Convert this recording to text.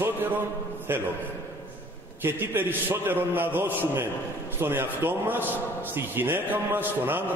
Περισσότερο θέλουμε και τι περισσότερο να δώσουμε στον εαυτό μας, στη γυναίκα μας, στον άντρα.